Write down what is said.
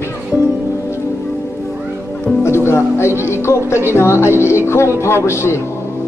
ꯑꯗꯨꯒ ꯑꯩꯒꯤ ꯏꯀꯣꯛꯇꯒꯤꯅ ꯑꯩꯒꯤ ꯏꯈꯣꯡ ꯐꯥꯎꯕꯁꯤ.